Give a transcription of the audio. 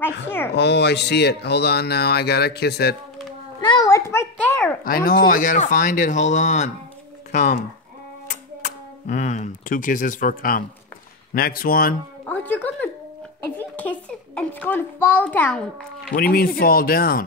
Right here. Oh, I see it. Hold on now. I gotta kiss it. No, it's right there. I know. I gotta find it. Hold on. Come. Two kisses for come. Next one. Oh, you're gonna, if you kiss it, it's gonna fall down. What do you mean fall down?